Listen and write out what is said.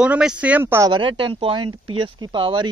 दोनों में same power है, 10 पॉइंट PS की पावर।